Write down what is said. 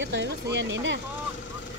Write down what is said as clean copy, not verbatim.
Tới nó sẽ đến đây.